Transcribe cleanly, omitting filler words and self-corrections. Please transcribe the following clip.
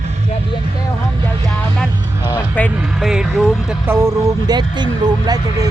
ระเบียงแก้วห้องยาวๆนั่น อ๋อ มันเป็น bedroom store room dressing room และ